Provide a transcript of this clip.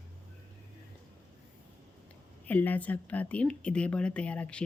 എല്ലാ ചപ്പാത്തിയും ഇതേപോലെ തയ്യാറാക്കി.